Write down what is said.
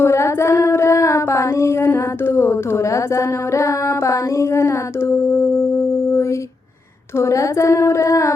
थोराचा नवरा पाणी गणातो, थोराचा नवरा पाणी गणातोय, थोराचा नवरा.